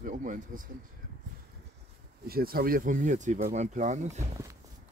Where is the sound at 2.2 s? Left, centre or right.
Right.